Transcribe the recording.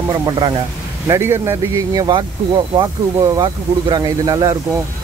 விளம்பரம் பண்ணுறாங்க. நடிகர் நடிகைங்க வாக்கு கொடுக்குறாங்க, இது நல்லா இருக்கும்.